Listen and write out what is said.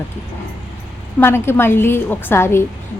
మనకి మళ్ళీ ఒకసారి.